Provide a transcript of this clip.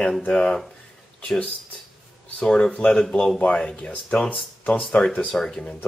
And just sort of let it blow by, I guess. Don't start this argument.